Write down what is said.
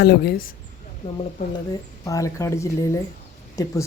Hello guys, നമ്മളിപ്പോൾ ഉള്ളത് പാലക്കാട് ജില്ലയിലെ ടിപ്പു.